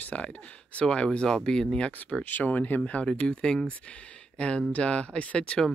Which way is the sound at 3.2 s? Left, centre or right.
Left.